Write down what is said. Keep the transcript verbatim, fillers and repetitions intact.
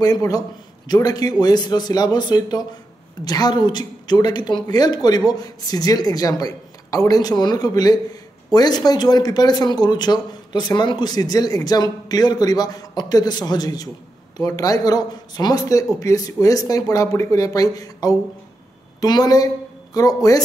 ପାଇଁ ପଢ଼, ଯେଉଁଟାକି ଓଏସ୍ର ସିଲାବସ୍ ସହିତ ଯାହା ରହୁଛି, ଯେଉଁଟାକି ତୁମକୁ ହେଲ୍ପ କରିବ C G L exam ପାଇଁ। ଆଉ ଗୋଟେ ଜିନିଷ ମନେ ରଖିବ ପିଲେ, ଓଏସ୍ ପାଇଁ ଯେଉଁମାନେ ପ୍ରିପାରେସନ୍ କରୁଛ, ତ ସେମାନଙ୍କୁ C G L exam clear କରିବା ଅତ୍ୟନ୍ତ ସହଜ ହେଇଯିବ। ତ ଟ୍ରାଏ କର ସମସ୍ତେ ଓ P S C OS ପାଇଁ ପଢ଼ାପଢ଼ି କରିବା ପାଇଁ। ଆଉ ତୁମମାନଙ୍କର ଓଏସ୍।